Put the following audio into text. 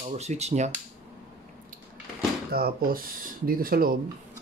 Power switch niya. Tapos dito sa loob,